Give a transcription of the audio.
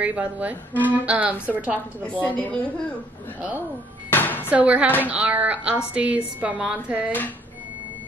By the way. So we're talking to the vlog. Cindy Lou Who. Oh. So we're having our Asti Spumante.